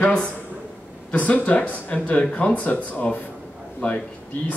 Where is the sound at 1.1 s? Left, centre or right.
Left.